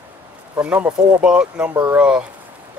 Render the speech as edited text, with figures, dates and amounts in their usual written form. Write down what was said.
From number 4 buck, number